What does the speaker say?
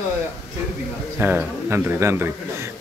நன்றி நன்றி.